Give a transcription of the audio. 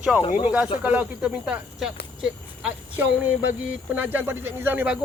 Chong. Ini rasa kalau kita minta Cik Chong ni bagi penajan pada Cik Nizam ni bagus.